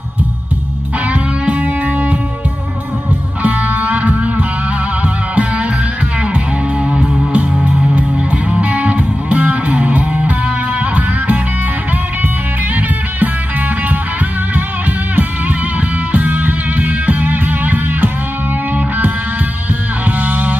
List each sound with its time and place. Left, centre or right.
1.1 s music: right
3.4 s music: right
6.9 s music: right
16.1 s music: right
20.1 s music: right